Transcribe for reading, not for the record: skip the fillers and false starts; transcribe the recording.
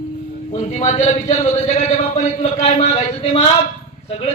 कुंती मातेला विचारलं होतं जगाच्या बापाने, तुला काय मागायचं ते माग, सगळं.